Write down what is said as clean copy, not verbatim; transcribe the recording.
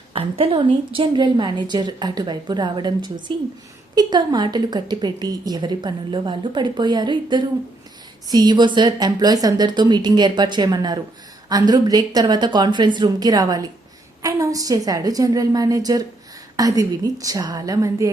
అంతలోనే general manager అటువైపు రావడం చూసి ఇక మాటలు కట్టిపెట్టి ఎవరి పనుల్లో వాళ్ళు పడిపోయారు ఇద్దరు. CEO sir employees అందరితో మీటింగ్ ఏర్పాటు చేయమన్నారు. అందరూ బ్రేక్ తర్వాత కాన్ఫరెన్స్ రూమ్కి రావాలి అనౌన్స్ చేశాడు జనరల్ మేనేజర్. అది విని చాలా మంది.